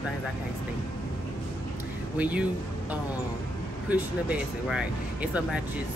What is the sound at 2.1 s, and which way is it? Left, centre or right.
Speech, centre.